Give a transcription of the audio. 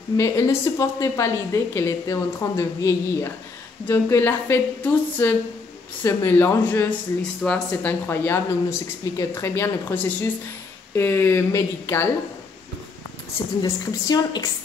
Mais elle ne supportait pas l'idée qu'elle était en train de vieillir. Donc elle a fait tout ce mélange, l'histoire, c'est incroyable. On nous expliquait très bien le processus médical. C'est une description.